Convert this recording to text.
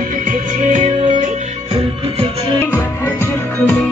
উঠেছে ওই ফুল ফুটেছে মাথা চুল খুলে।